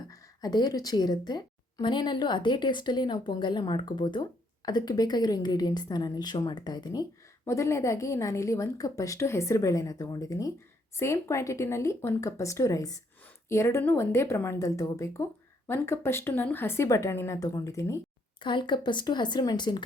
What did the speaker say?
ಅದೇ ರುಚಿ ಇರುತ್ತೆ. ಮನೆಯಲ್ಲೂ ಅದೇ ಟೇಸ್ಟಲ್ಲಿ ನಾವು ಪೊಂಗಲ್ನ ಮಾಡ್ಕೋಬೋದು. ಅದಕ್ಕೆ ಬೇಕಾಗಿರೋ ಇಂಗ್ರೀಡಿಯೆಂಟ್ಸ್ನ ನಾನಿಲ್ಲಿ ಶೋ ಮಾಡ್ತಾ ಇದ್ದೀನಿ. ಮೊದಲನೇದಾಗಿ ನಾನಿಲ್ಲಿ 1 ಕಪ್ಪಷ್ಟು ಹೆಸರುಬೇಳೆನ ತೊಗೊಂಡಿದ್ದೀನಿ. ಸೇಮ್ ಕ್ವಾಂಟಿಟಿನಲ್ಲಿ 1 ಕಪ್ಪಷ್ಟು ರೈಸ್, ಎರಡನ್ನೂ ಒಂದೇ ಪ್ರಮಾಣದಲ್ಲಿ ತೊಗೋಬೇಕು. 1 ಕಪ್ಪಷ್ಟು ನಾನು ಹಸಿ ಬಟಾಣಿನ ತೊಗೊಂಡಿದ್ದೀನಿ. 1/4 ಕಪ್ಪಷ್ಟು ಹಸಿರು ಮೆಣಸಿನ್ಕಾಯಿ.